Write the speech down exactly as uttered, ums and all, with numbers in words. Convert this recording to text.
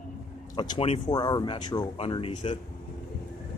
A twenty-four hour metro underneath it.